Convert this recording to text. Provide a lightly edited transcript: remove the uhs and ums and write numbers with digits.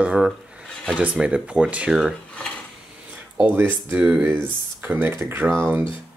I just made a port here. All this do is connect the ground.